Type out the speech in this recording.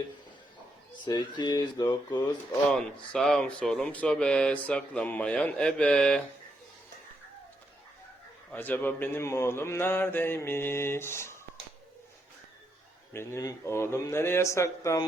8, 9, 10. Sağım solum sobe, saklanmayan ebe. Acaba benim oğlum neredeymiş? Benim oğlum nereye saklanmış?